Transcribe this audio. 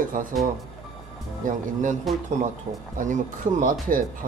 가서 그냥 있는 홀토마토 아니면 큰 마트에